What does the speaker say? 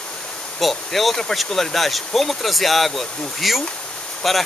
Bom, tem outra particularidade, como trazer água do rio para